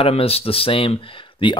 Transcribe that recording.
Is the same. The